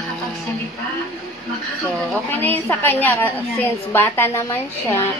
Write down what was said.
So, okay na yun sa kanya since bata naman siya.